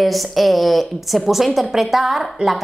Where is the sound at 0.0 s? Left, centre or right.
Centre.